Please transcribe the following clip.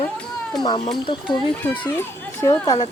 তো মাম্মাম তো খুবই খুশি, সেও তালে।